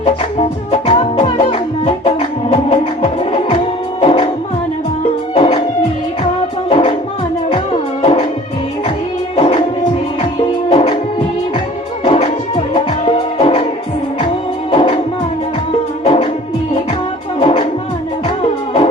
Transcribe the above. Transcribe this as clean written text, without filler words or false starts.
తప్పదు నరకము. ఓ మానవా, నీ పాపం మానవా, యేసయ్య చెంత చేరి నీ బ్రతుకు మార్చుకొనవా. ఓ మానవా, నీ పాపం మానవా.